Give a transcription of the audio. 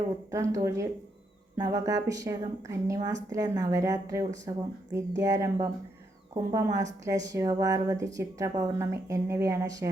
ഉത്രം തൊഴീൽ നവകാഭിഷേകം, കന്നിമാസത്തിലെ നവരാത്രി ഉത്സവം, വിദ്യാരംഭം, കുംഭമാസത്തിലെ ശിവപാർവതി ചിത്രപൗർണമി എന്നിവയാണ്.